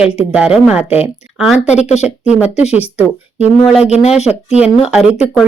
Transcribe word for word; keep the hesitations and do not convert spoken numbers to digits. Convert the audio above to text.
ಹೇಳ್ತಿದ್ದಾರೆ ಮಾತೆ. ಆಂತರಿಕ ಶಕ್ತಿ ಮತ್ತು ಶಿಸ್ತು. ನಿಮ್ಮೊಳಗಿನ ಶಕ್ತಿಯನ್ನು ಅರಿತುಕೊಳ್ಳ.